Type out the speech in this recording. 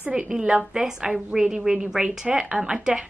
Absolutely love this. I really, really rate it. I